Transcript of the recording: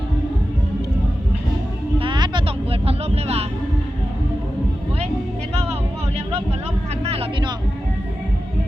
ปาดมาต้องเปิดพัดลมเลยว่ะ โอ้ยเห็นว่าเว้าเลี้ยงลมกับลมพัดมาเหรอพี่น้อง